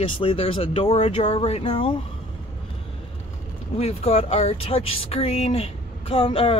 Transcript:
Obviously, there's a door ajar right now. We've got our touchscreen.